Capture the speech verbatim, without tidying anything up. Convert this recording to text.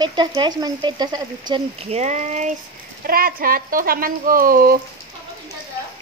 Sepeda guys, main sepeda saat hujan guys. Ra jatuh samanku.